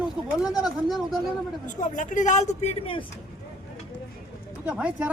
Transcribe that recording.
उसको बोलना जरा, समझा ना, उधर लेना बेटा। उसको अब लकड़ी डाल तू पीठ में उसकी। तू क्या भाई?